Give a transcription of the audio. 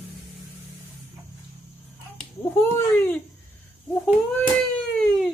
Uhuy. Uhuy.